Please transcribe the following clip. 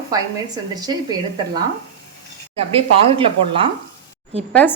5 minutes வந்துருச்சு. இப்போ எடுத்துடலாம். அப்படியே பாகுக்குள்ளே போடலாம். இப்போ.